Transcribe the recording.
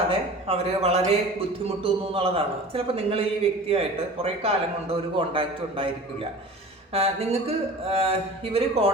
അവർ വളരെ ബുദ്ധിമുട്ടുന്നു എന്നുള്ളതാണ്. ചിലപ്പോൾ നിങ്ങൾ ഈ വ്യക്തിയായിട്ട് കുറേ കാലം കൊണ്ട് ഒരു കോണ്ടാക്റ്റ് ഉണ്ടായിരിക്കില്ല. നിങ്ങൾക്ക് ഇവർ.